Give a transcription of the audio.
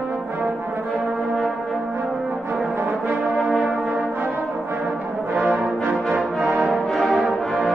(no speech)